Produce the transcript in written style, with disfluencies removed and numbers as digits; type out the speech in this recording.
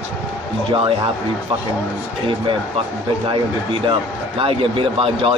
You jolly happy fucking caveman fucking bitch. Now you're gonna get beat up. Now you get beat up by Jolly.